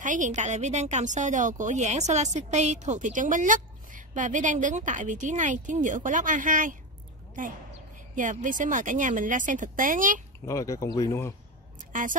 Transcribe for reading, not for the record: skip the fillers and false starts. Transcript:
Thấy hiện tại là Vi đang cầm sơ đồ của dự án Solar City thuộc thị trấn Bến Lức và Vi đang đứng tại vị trí này, chính giữa của lốc A2. Đây, giờ Vi sẽ mời cả nhà mình ra xem thực tế nhé. Đó là cái công viên đúng không? À, số.